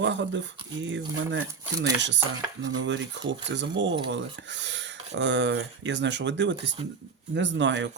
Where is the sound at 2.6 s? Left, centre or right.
Right.